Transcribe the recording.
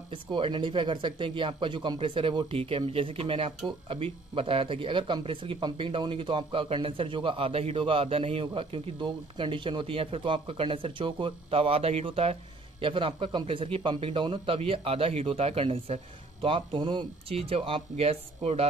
इसको आइडेंटिफाई कर सकते हैं कि आपका जो कंप्रेसर है वो ठीक है। जैसे कि मैंने आपको अभी बताया था कि अगर कंप्रेसर की पंपिंग डाउन होगी तो आपका कंडेंसर जो होगा आधा हीट होगा, आधा नहीं होगा, क्योंकि दो कंडीशन होती है, फिर तो आपका कंडेंसर चोक हो तब आधा हीट होता है, या फिर आपका कंप्रेसर की पंपिंग डाउन हो तब ये आधा हीट होता है कंडेंसर। तो आप दोनों चीज़ जब आप गैस को डाल